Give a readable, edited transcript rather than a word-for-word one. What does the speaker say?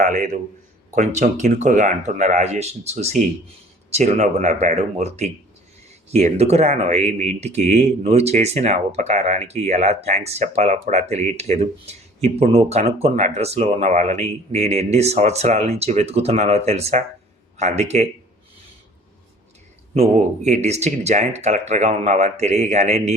రాలేదు కొంచెం కినుకగా అంటున్న రాజేష్ని చూసి చిరునవ్వు నవ్వాడు మూర్తి. ఎందుకు రానోయ్ మీ ఇంటికి? నువ్వు చేసిన ఉపకారానికి ఎలా thanks చెప్పాలో కూడా తెలియట్లేదు. ఇప్పుడు నువ్వు కనుక్కున్న అడ్రస్లో ఉన్న వాళ్ళని నేను ఎన్ని సంవత్సరాల నుంచి వెతుకుతున్నానో తెలుసా? అందుకే నువ్వు ఈ డిస్ట్రిక్ట్ జాయింట్ కలెక్టర్గా ఉన్నావని తెలియగానే నీ